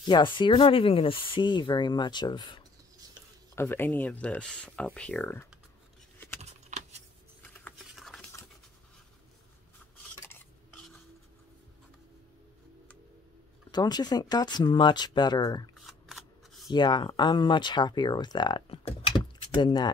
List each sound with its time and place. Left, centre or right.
0.1 s speech: centre
6.4 s keys jangling: right
7.6 s a sound: centre
13.7 s speech: centre
15.7 s shuffling cards: centre
16.7 s speech: centre